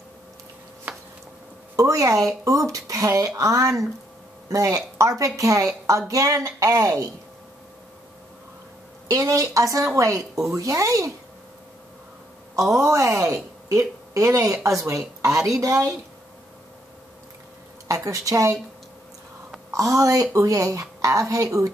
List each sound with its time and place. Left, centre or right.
1.8 s a woman's voice: right
9.0 s a woman's voice: right
12.7 s a woman's voice: right
17.8 s a woman's voice: right
19.7 s a woman's voice: right